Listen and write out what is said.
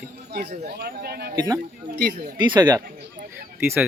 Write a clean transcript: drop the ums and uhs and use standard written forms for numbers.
30,000. कितना? 30,000. 30,000, 30,000.